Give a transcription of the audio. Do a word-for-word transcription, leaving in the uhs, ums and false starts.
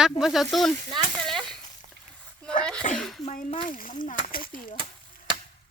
นักบ่สาวตุ้น นักเลย ไม่ไม่มันหนักไปเสือ